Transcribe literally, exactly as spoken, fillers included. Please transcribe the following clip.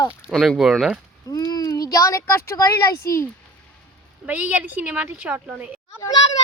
অনেক বড় না? হুম, ইগে অনেক কষ্ট করে লাইছি। ভাই, ইয়ার সিনেমাটিক শট লনে। আপনার।